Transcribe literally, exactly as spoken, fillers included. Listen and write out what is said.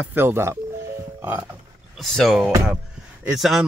Filled up. Uh, so uh, it's on.